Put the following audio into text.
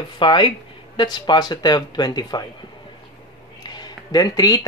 5, that's positive 25. Then 3